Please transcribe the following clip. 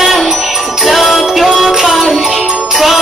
To love your body.